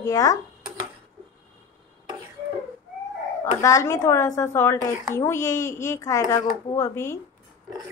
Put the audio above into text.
गया। और दाल में थोड़ा सा सॉल्ट ऐड की हूँ, ये खाएगा गोपू अभी।